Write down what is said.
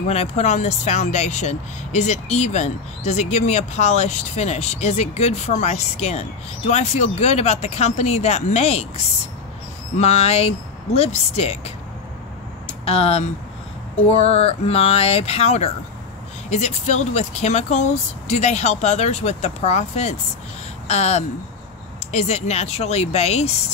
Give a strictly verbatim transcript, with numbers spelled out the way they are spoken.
When I put on this foundation, is it even? Does it give me a polished finish? Is it good for my skin? Do I feel good about the company that makes my lipstick, um, or my powder? Is it filled with chemicals? Do they help others with the profits? Um, is it naturally based?